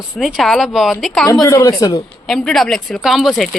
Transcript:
వస్తుంది. చాలా బాగుంది. Combo. M to double XL. M to double XL combo set.